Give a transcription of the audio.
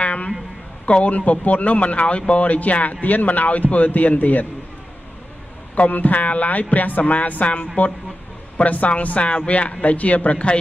មកូនប្រពន្ធនោះមិនឲ្យបរិច្ចាគទានមិនឲ្យធ្វើទានទៀតកុំថាឡើយព្រះសម្មាសម្ពុទ្ធព្រះសង្ឃសាវកដែលជាប្រខី។